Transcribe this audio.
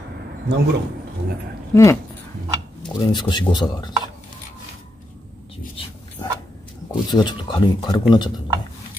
何グラムだろうね。うん。これに少し誤差があるんですよ。11。こいつがちょっと軽くなっちゃったんじゃない？